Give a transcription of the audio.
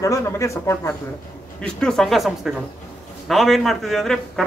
ನಮಗೆ ಸಪೋರ್ಟ್ ಮಾಡ್ತಿದ್ದಾರೆ. ಇಷ್ಟು ಸಂಘ ಸಂಸ್ಥೆಗಳು. ನಾವೇನ್ ಮಾಡ್ತಿದೀವಿ ಅಂದ್ರೆ.